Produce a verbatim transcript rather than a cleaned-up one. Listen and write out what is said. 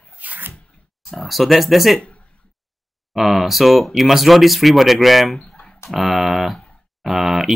Uh, so that's, that's it. Uh, so you must draw this free body diagram uh, uh, in.